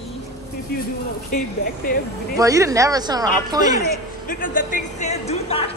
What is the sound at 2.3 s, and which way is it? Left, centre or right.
Speech, centre.